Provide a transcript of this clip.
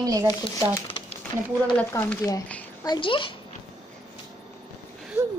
मिलेगा इसको स्टार, मैंने पूरा गलत काम किया है। और जी।